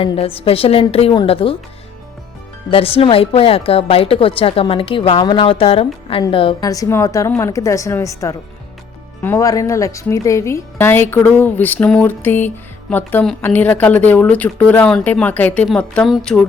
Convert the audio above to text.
And special entry ఉండదు. దర్శనం అయిపోయాక బయటకు వచ్చాక మనకి వామనావతారం అండ్ నరసింహావతారం మనకి దర్శనం ఇస్తారు. అమ్మవారైన లక్ష్మీదేవి, వినాయకుడు, విష్ణుమూర్తి, మొత్తం అన్ని రకాల దేవుళ్ళు చుట్టూరా ఉంటే మాకైతే మొత్తం.